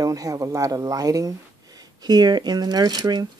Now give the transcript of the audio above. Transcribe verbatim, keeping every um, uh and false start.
Don't have a lot of lighting here in the nursery.